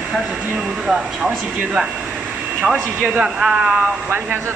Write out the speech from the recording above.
开始进入这个漂洗阶段，漂洗阶段它完全是。